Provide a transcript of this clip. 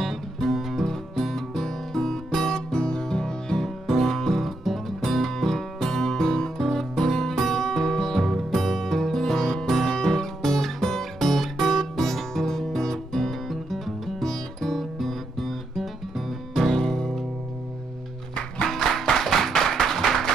(no speech)